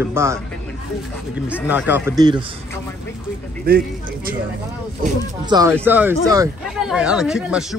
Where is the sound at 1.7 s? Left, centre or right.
Centre.